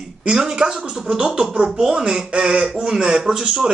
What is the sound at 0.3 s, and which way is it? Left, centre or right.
Speech, centre.